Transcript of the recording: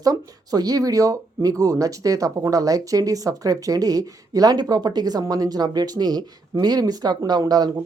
So ఈ video మీకు నచ్చితే తప్పకుండా లైక్ చేయండి, సబ్స్క్రైబ్ చేయండి. ఇలాంటి ప్రాపర్టీకి సంబంధించిన అప్డేట్స్ని మీరు మిస్ కాకుండా ఉండాలనుకుంటే.